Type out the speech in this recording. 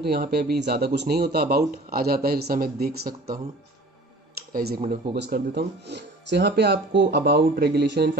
तो यहाँ पे अभी ज़्यादा कुछ नहीं होता, अबाउट आ जाता है जैसा मैं देख सकता हूँ। गाइस एक मिनट में फोकस कर देता हूँ। सो यहाँ पे आपको about, regulation and